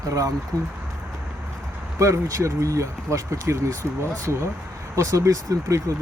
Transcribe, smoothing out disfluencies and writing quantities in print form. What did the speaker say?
Ранку. В першу чергу я, ваш покірний слуга, особистим прикладом.